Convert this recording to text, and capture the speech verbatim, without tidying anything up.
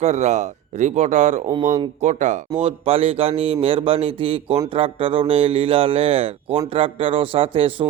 Reporter ઉમંગ કોટક. આમોદ પાલિકાની મહેરબાનીથી કોન્ટ્રાક્ટરોને લીલા લહેર. કોન્ટ્રાક્ટરો સાથે શું?